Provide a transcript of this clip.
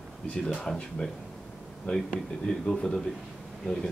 You see the hunchback. Now you go further bit. Now you can.